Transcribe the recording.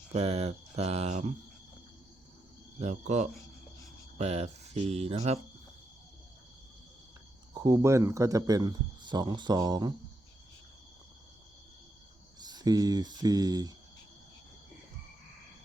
83 แล้วก็ 84 นะครับ คู่เบิ้ลก็จะเป็น 22 44